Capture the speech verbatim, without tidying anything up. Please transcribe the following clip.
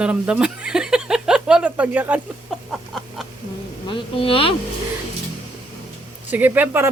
Naramdaman. Wala tagyakan. Malutong nga. Sige, Pem, para.